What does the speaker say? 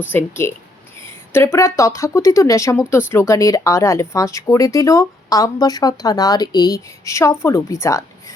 হোসেনকে। ত্রিপুরার তথাকথিত নেশামুক্ত স্লোগানের আড়াল ফাঁস করে দিল আমবাসা থানার এই সফল অভিযান।